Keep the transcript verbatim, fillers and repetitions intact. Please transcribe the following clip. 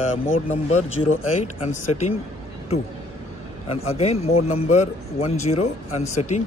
Mode number zero eight and setting two, and again mode number one zero and setting.